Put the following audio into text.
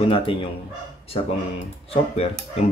Natin yung isa pang software, yung